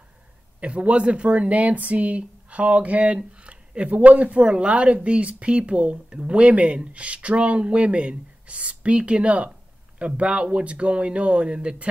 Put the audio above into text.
If it wasn't for Nancy Hoghead, if it wasn't for a lot of these people, women, strong women, speaking up about what's going on in the